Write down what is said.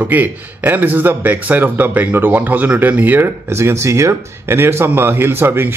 Okay, and this is the back side of the banknote, 1000 written here, as you can see here, and here some hills are being